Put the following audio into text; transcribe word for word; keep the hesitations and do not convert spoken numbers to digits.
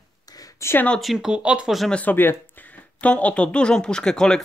Dzisiaj na odcinku otworzymy sobie tą oto dużą puszkę kolekcyjną.